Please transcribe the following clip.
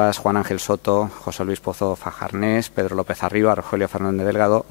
Juan Ángel Soto, José Luis Pozo Fajarnés, Pedro López Arriba, Rogelio Fernández Delgado,